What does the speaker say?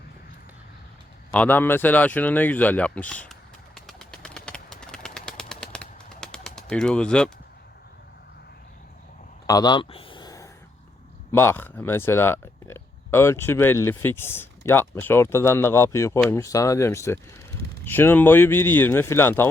Adam mesela şunu ne güzel yapmış. Yürü kızım. Adam bak mesela ölçü belli, fix yapmış. Ortadan da kapıyı koymuş. Sana diyorum işte. Şunun boyu 1.20 falan, tamam.